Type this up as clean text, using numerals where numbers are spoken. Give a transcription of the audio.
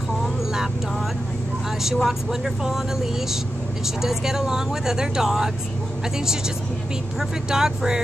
Calm lap dog. She walks wonderful on a leash, and she does get along with other dogs. I think she'd just be perfect dog for